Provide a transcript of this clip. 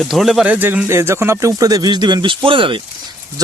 ধরলে পারে যে যখন আপনি উপরে দিয়ে বিষ দিবেন, বিষ পড়ে যাবে।